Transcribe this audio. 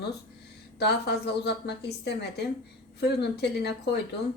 Daha fazla uzatmak istemedim. Fırının teline koydum.